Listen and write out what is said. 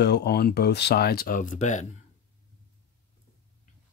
On both sides of the bed.